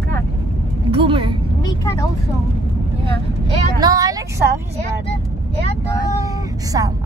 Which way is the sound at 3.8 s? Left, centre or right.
Centre.